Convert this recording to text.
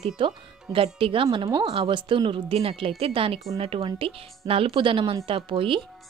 గట్టిగా మనము ఆ వస్తువును రుద్దినట్లయితే దానికి ఉన్నటువంటి నలుపుదనమంతా పోయి.